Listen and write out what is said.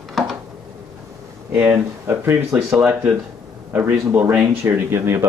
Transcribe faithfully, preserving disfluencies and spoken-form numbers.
And I previously selected a reasonable range here to give me about